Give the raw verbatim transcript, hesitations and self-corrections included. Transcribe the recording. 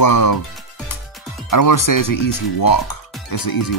Um, I don't wanna say it's an easy walk. It's an easy